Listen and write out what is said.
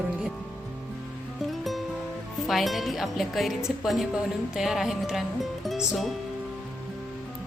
करून घ्या. फायनली आपल्या कैरीचे पन्हे बनवून तयार आहे मित्रांनो. सो.